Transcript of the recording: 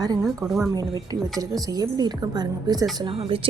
பாருங்கள், கொடுவா மீன் வெட்டி வச்சுருக்கு. ஸோ எப்படி இருக்கும் பாருங்கள், பீசஸ்லாம் அப்படியே.